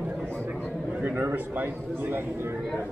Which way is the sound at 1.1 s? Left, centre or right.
Right.